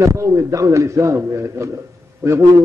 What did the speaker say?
قوم يدعون الإسلام ويقولون.